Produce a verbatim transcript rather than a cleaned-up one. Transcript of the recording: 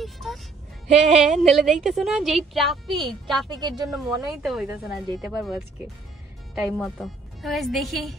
হ্যাঁ হ্যাঁ, নাহলে দেখতেছো না যেই ট্রাফিক, ট্রাফিকের জন্য মনেই তো হইতেছে না যেতে পারবো আজকে টাইম মতো। তো দেখি।